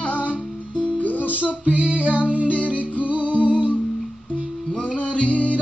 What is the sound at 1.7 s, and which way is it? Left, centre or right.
Music, right.